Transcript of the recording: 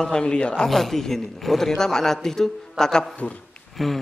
Familiar. Apa tihin ini? Oh, ternyata makna tih itu takabur.